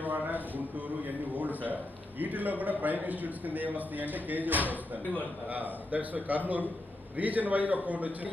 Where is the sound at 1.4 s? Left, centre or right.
Right.